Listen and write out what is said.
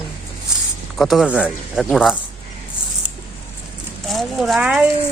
কত করে নেয় এক মুঠা? এক মুড়াই।